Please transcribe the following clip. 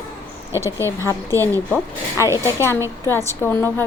এটাকে ভাপ দিয়ে নিব। আর এটাকে আমি একটু আজকে অন্যভাবে।